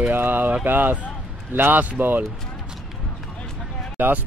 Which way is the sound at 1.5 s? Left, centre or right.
Right.